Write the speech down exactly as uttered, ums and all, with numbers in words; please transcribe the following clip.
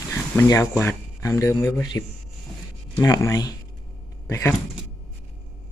มันยาวกว่า arm เดิมเวฟร้อยสิบ มากไหม ไปครับ